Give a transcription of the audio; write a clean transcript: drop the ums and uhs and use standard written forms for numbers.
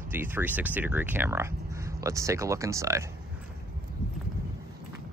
The 360-degree camera. Let's take a look inside.